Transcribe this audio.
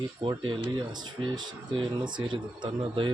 ಕೋಟೆಯಲ್ಲಿ ಅಶ್ವಶಕ್ತಿಯನ್ನು ಸೇರಿದ. ತನ್ನ.